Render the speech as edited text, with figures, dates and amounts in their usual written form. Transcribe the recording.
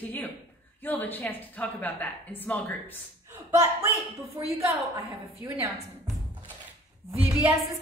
To you. You'll have a chance to talk about that in small groups. But wait, before you go, I have a few announcements. VBS is